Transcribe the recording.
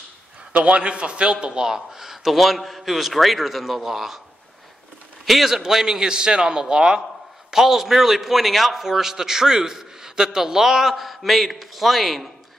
The one who fulfilled the law, the one who is greater than the law. He isn't blaming his sin on the law. Paul is merely pointing out for us the truth that the law made plain.